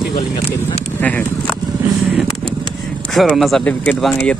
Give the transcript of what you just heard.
ᱵᱟᱹᱞᱤᱧ ᱜᱟᱛᱮ ᱞᱮᱱᱟ᱾ ᱠᱳᱨᱳᱱᱟ ᱥᱟᱨᱴᱤᱯᱷᱤᱠᱮᱴ ᱵᱟᱝ ᱤᱭᱟᱹ᱾